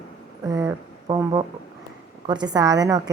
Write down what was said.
പോകുമ്പോൾ കുറച്ച് സാധനമൊക്കെ.